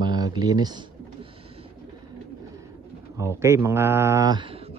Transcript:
Maglinis. Okay, mga.